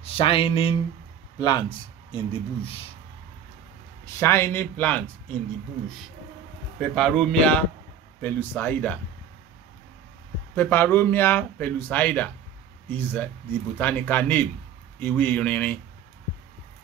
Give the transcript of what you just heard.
Shining plant in the bush. Shining plant in the bush. Peperomia pellucida. Peperomia pellucida is the botanical name. Ewé rinrin.